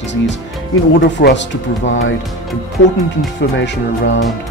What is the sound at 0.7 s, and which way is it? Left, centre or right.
Speech, left.